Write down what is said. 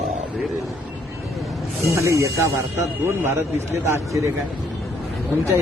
तुम्हाला एका भारतात दोन भारत दिसले तर आश्चर्य काय? तुमच्या.